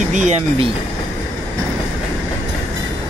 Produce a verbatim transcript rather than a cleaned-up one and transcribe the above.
B M B.